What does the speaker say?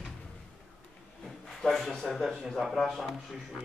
Także serdecznie zapraszam, Krzysiu.